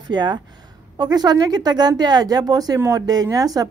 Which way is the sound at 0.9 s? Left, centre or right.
Right.